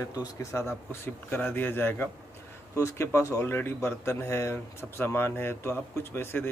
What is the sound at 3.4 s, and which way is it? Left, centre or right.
Speech, left.